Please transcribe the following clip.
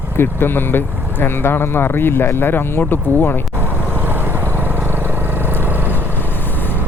കിട്ടുന്നുണ്ട്. എന്താണെന്ന് അറിയില്ല, എല്ലാവരും അങ്ങോട്ട് പോവാണ്.